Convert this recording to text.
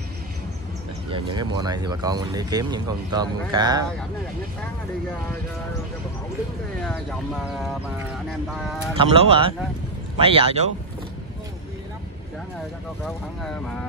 Giờ những cái mùa này thì bà con mình đi kiếm những con tôm, con cá. Thăm lú hả? Mấy giờ chú? Sáng.